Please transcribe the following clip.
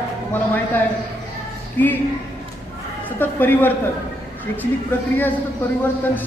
तुम्हाला माहीत आहे की सतत परिवर्तन, शैक्षणिक प्रक्रिया सतत परिवर्तन.